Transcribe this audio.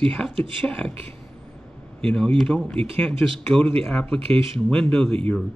You have to check. You know, you can't just go to the application window that you're